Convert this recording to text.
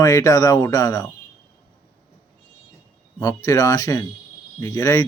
এটা দাও ওটা দাও। ভক্তেরা আসেন, নিজেরাই।